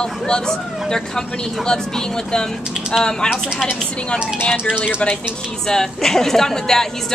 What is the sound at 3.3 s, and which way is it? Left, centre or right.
Speech, centre.